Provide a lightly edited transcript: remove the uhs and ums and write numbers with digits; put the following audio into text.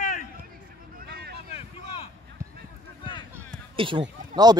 Idź mu, na obie.